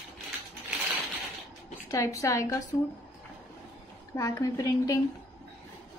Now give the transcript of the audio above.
इस टाइप से आएगा सूट, बैक में प्रिंटिंग।